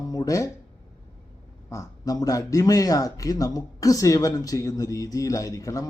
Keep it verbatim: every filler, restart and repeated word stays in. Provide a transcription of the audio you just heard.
നമ്മുടെ ആ നമ്മുടെ അടിമയാക്കി നമുക്ക് സേവനം ചെയ്യുന്ന രീതിയിലായിരിക്കണം.